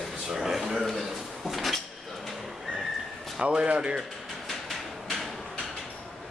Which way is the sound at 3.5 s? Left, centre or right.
Right.